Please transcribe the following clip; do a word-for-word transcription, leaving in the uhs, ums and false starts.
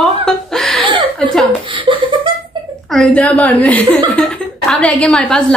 अच्छा, बाद में अब रह गया हमारे पास।